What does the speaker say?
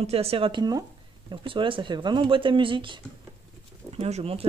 Monter assez rapidement. Et en plus voilà, ça fait vraiment boîte à musique. Là, je monte.